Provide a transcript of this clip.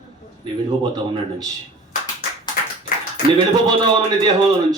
నీ వెళ్ళిపోతా ఉన్నాడు నుంచి, నీ వెళ్ళిపోతా ఉన్నావు నీ దేహంలో నుంచి.